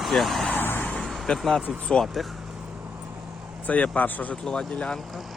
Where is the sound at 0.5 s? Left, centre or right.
Left.